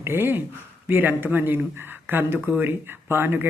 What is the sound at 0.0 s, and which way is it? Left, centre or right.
Speech, right.